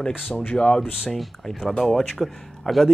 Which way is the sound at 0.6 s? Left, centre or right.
Centre.